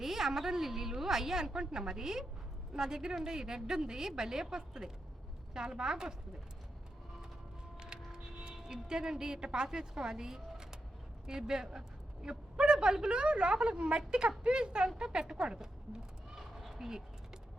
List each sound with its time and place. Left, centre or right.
0.0 s a woman's voice: centre
7.8 s a woman's voice: centre